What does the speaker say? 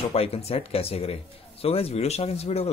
Icon set कैसे करें। So guys, video start, इस वीडियो को।